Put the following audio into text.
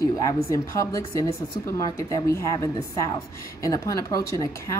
I was in Publix, and it's a supermarket that we have in the South. And upon approaching a counter,